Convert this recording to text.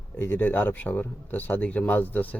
এই যেটা আরব সাগর, তো সাদিকটা মাছ দিতেছে।